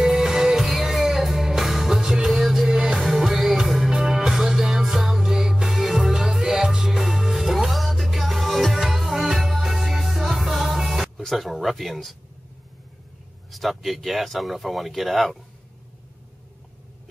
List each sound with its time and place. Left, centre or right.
0.0 s music: centre
11.2 s speech: centre
13.5 s speech: centre